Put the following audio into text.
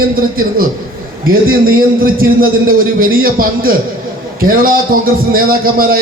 നിയന്ത്രിച്ചിരുന്നത്. ഗതി നിയന്ത്രിച്ചിരുന്നതിന്റെ ഒരു വലിയ പങ്ക് കേരള കോൺഗ്രസ് നേതാക്കന്മാരായ.